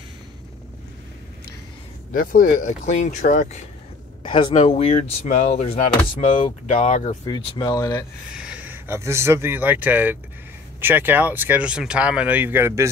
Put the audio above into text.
Definitely a clean truck. Has no weird smell. There's not a smoke, dog, or food smell in it. If this is something you'd like to check out, schedule some time. I know you've got a busy